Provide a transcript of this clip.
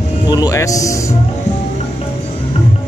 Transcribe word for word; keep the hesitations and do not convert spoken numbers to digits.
Hulu S.